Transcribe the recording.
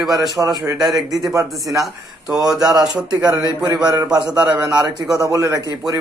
পরিবারে সরাসরি ডাইরেক্ট দিতে পারতেছি না। তো যারা সত্যিকারের এই পরিবারের পাশে দাঁড়াবেন, আরেকটি কথা বলে রাখি,